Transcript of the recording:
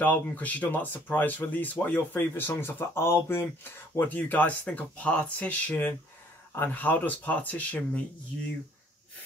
Album, because she done that surprise release. What are your favourite songs off the album? What do you guys think of Partition? And how does Partition make you